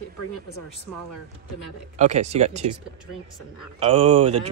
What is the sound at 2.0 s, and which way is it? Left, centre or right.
Speech, centre.